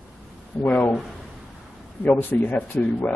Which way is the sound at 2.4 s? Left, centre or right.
Left.